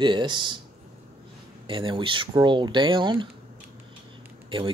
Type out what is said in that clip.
This, and then we scroll down and we